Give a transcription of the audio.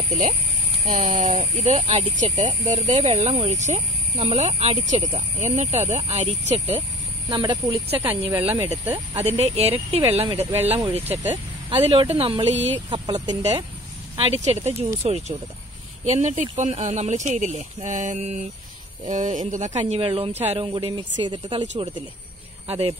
ഇത് അടിച്ചിട്ട് വെറുതെ വെള്ളം ഒഴിച്ച് നമ്മൾ അടിച്ചെടുക്കുക. എന്നിട്ടത് അരിച്ചിട്ട് നമ്മുടെ പുളിച്ച കഞ്ഞിവെള്ളം എടുത്ത് അതിന്റെ ഇരട്ടി വെള്ളം ഒഴിച്ചിട്ട് അതിലോട്ട് നമ്മൾ ഈ കപ്പളത്തിന്റെ അടിച്ചെടുത്ത ജ്യൂസ് ഒഴിച്ചു കൊടുക്കുക. എന്നിട്ട് ഇപ്പം നമ്മൾ ചെയ്തില്ലേ, എന്തെന്നാ കഞ്ഞിവെള്ളവും ചാരവും കൂടി മിക്സ് ചെയ്തിട്ട് തളിച്ചു കൊടുത്തില്ലേ, അതേപോലെ.